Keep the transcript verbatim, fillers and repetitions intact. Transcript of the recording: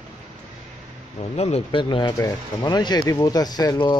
No, intanto il perno è aperto, ma non c'è tipo un tassello.